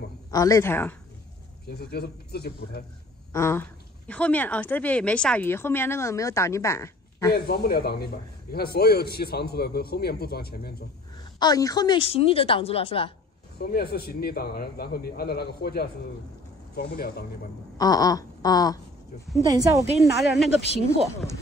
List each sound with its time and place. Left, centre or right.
0.3 s a woman's voice: centre
1.7 s a man's voice: left
3.3 s a woman's voice: centre
7.3 s a man's voice: left
11.3 s a woman's voice: centre
13.6 s a man's voice: left
17.7 s a woman's voice: centre
19.4 s a woman's voice: centre
20.0 s speech: centre